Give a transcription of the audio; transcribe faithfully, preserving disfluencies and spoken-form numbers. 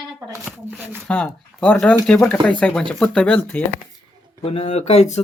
हां, ऑर्डर आलते बरं का ताई साहेबांच्या, पत्ता बी आलते या, पण अं, काहीच.